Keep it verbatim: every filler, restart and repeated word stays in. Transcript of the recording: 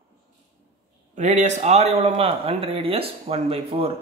Radius R எவ்வளோமா? And radius one by four.